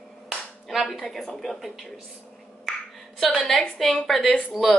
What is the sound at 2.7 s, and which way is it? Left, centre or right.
Finger snapping, centre.